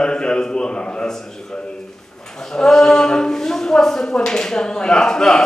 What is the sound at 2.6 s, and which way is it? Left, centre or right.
Speech, centre.